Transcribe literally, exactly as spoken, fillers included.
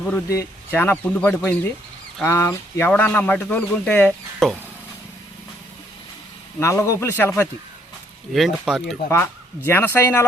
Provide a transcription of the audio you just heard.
అభివృద్ధి చాలా పుండు పడిపోయింది. ఆ, ఎవడన్నా మట్టి తోలుకుంటే నల్లగోపుల చలపతి. ఏంటి పార్టీ? ప- జనసేనలో.